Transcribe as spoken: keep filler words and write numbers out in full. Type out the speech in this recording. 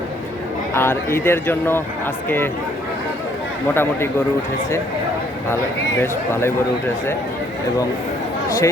আর ঈদের জন্য আজকে মোটামুটি গরু উঠেছে, ভালো, বেশ ভালোই গরু উঠেছে এবং সেই।